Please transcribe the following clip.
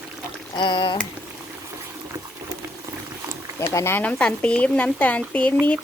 เดี๋ยวก่อนนะ น้ำตาลปี๊บ น้ำตาลปี๊บนี่